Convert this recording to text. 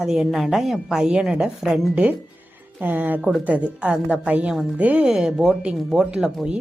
அது என்னன்னா என் பையனோட ஃப்ரெண்டு கொடுத்தது. அந்த பையன் வந்து போட்டில் போய்.